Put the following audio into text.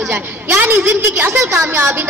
जाए, यानी जिंदगी की असल कामयाबी।